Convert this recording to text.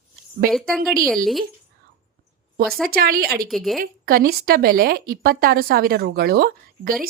ಬೆಳ್ತಂಗಡಿಯಲ್ಲಿ ಹೊಸಚಾಳಿ ಅಡಿಕೆಗೆ ಕನಿಷ್ಠ ಬೆಲೆ 26,000 ರುಗಳು, ಗರಿಷ್ಠ.